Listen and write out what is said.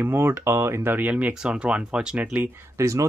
Remote in the Realme X7 Pro, unfortunately there is no